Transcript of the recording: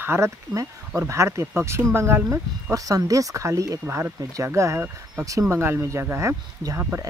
भारत में और भारत के पश्चिम बंगाल में और संदेशखाली एक भारत में जगह है, पश्चिम बंगाल में जगह है, जहाँ पर